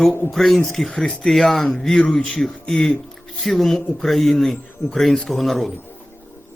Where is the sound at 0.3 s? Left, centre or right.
Centre.